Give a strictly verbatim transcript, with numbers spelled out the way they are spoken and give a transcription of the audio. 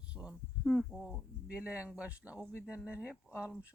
Olsun. Hı. O bileğin başla o gidenler hep almış.